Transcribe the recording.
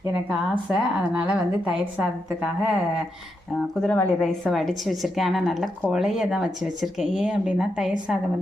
எனக்கு ஆசை. அதனால் வந்து தயிர் சாதத்துக்காக குதிரைவாலி ரைஸை வடித்து வச்சுருக்கேன். ஆனால் நல்லா குழைய தான் வச்சு வச்சுருக்கேன். ஏன் அப்படின்னா தயிர் சாதம் வந்து